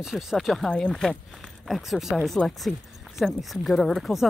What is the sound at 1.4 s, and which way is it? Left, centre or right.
Speech, centre.